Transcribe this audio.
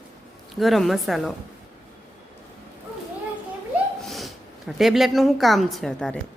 ગરમ મસાલો. ટેબ્લેટનું શું કામ છે તારે?